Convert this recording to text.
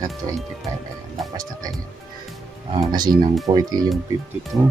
25. Ayan, lampas na tayo. Kasi ng 40 yung 52.